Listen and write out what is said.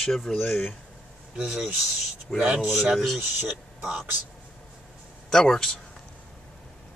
Chevrolet. This is a red We don't know what it is. Chevy shit box. That works.